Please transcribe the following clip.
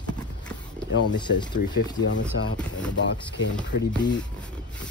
It only says 350 on the top, and the box came pretty beat.